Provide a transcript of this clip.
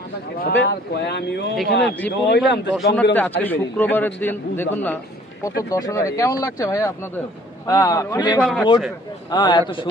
তবে এখানে যে পরিমাণ দর্শনার্থী আজকে শুক্রবারের দিন, দেখুন না কত দর্শনার্থী। কেমন লাগছে ভাইয়া আপনাদের? হ্যাঁ, এত।